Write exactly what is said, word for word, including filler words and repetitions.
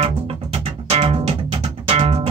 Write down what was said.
(no speech)